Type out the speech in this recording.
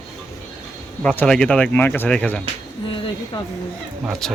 বাচ্চারা গিয়ে তাদের মার কাছে রেখে যান? হ্যাঁ, রেখে কাজে যাই। আচ্ছা।